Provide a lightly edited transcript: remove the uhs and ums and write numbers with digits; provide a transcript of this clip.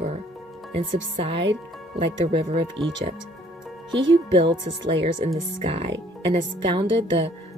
And subside like the river of Egypt. He who builds his layers in the sky and has founded the